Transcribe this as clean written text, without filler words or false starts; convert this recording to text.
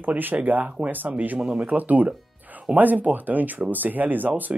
Pode chegar com essa mesma nomenclatura. O mais importante para você realizar o seu